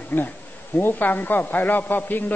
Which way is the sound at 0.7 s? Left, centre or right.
Left.